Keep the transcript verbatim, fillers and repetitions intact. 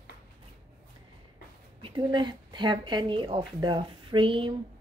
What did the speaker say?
We do not have any of the frame.